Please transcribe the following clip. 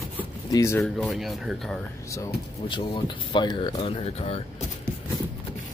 These are going on her car, so which will look fire on her car.